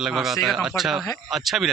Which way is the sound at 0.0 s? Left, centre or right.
Centre.